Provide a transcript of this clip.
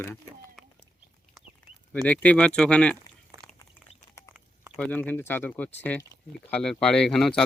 ওই দেখতেই পাচ্ছ ওখানে কজন কিন্তু চাদর করছে এই খালের পাড়ে, এখানেও চাদর।